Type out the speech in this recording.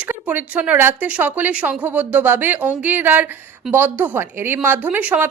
পরিচ্ছন্ন রাখতে সকলে সংঘবদ্ধভাবে অঙ্গীকারবদ্ধ হন। এরই মাধ্যমে সমাপ্তি।